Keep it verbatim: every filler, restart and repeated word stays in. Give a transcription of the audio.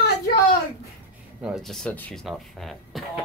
Not drunk! No, I just said she's not fat.